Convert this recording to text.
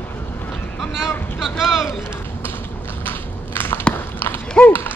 Come now, duckos! Woo!